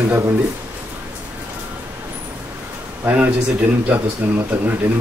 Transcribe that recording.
Top అండి. పైన వచ్చేసి డెనిమ్ క్లాత్ వస్తుంది మొత్తం కూడా డెనిమ్.